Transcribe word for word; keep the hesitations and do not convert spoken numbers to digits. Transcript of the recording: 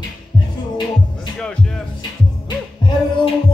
Everyone, Let's go, Chef. Everyone.